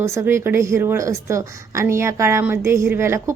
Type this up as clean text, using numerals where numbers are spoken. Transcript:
सगळीकडे हिरवळ असतं आणि या काळामध्ये हिरव्याला खूप.